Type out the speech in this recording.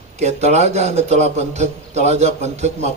કે તળાજા અને તળાજા પંથકમાં.